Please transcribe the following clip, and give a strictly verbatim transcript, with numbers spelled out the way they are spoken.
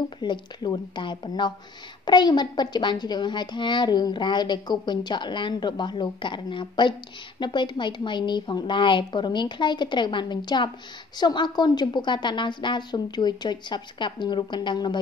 ភ្លេចខ្លួនតែប៉ុណ្ណោះ។ ប្រិយមិត្តពិតជាបានជ្រាបមកហើយថា រឿងរ៉ាវដែលគប់កញ្ចក់ឡានរបស់លោកករណាពេជ្រនៅពេលថ្មីថ្មីនេះផងដែរ។ ព័ត៌មានខ្លីក៏ត្រូវបានបញ្ចប់។ សូមអរគុណចំពោះការតាមដានស្ដាប់។ សូមជួយចុច Subscribe និងរូបកណ្ដឹងដើម្បី